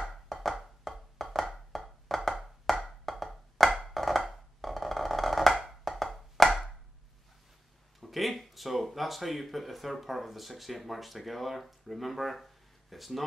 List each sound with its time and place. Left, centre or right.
0.1 s music: centre
1.4 s a sound: centre
1.8 s wood block: centre
6.4 s chopping: centre
8.0 s speech: centre